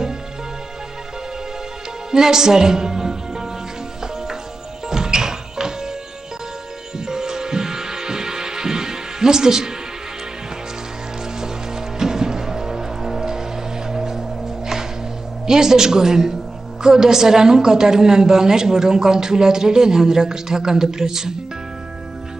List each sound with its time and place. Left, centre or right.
2.0 s music: centre
4.8 s music: right
7.1 s music: right
11.4 s music: centre
15.4 s a woman's voice: right